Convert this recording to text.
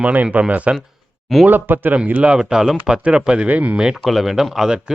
Information. மூலப்பத்திரம் இல்லாவிட்டாலும் பத்திரப்பதிவை மேற்கொள்ள வேண்டும். அதற்கு